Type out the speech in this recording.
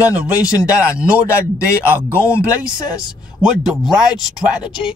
Generation that I know that they are going places with the right strategy.